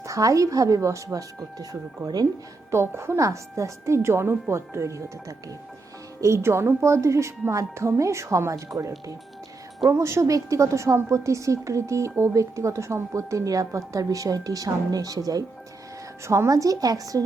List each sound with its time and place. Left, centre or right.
0.0 s a woman's voice: right
2.6 s speech: right
3.2 s a woman's voice: right
9.9 s a woman's voice: right
16.2 s a woman's voice: right